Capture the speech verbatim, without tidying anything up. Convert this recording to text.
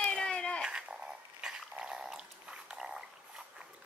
えらいえらい。